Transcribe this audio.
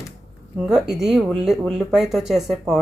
ఇంకో ఇది ఉల్లిపాయతో చేసే.